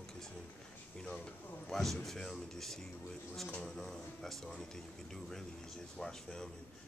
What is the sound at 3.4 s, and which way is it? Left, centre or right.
Speech, centre.